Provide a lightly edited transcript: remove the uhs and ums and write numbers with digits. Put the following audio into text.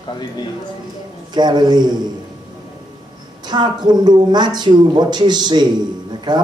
กาลิลี แกลิลี ถ้าคุณดูแมทธิวบทที่ 4 นะครับ